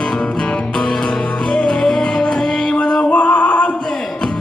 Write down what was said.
Yeah, it ain't but the one thing.